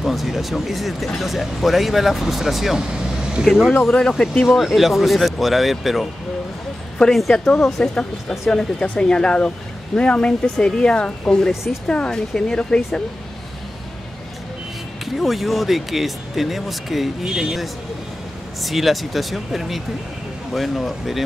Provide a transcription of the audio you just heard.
Consideración. Entonces, por ahí va la frustración. Que no logró el objetivo el Congreso. La frustración podrá haber, pero... Frente a todas estas frustraciones que usted ha señalado, ¿nuevamente sería congresista el ingeniero Freisler? Creo yo de que tenemos que ir en ese... Si la situación permite, bueno, veremos.